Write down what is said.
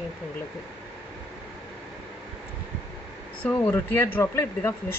உங்களுக்கு. ஸோ ஒரு டியர் ட்ராப்பில் இப்படி தான் ஃபினிஷ்.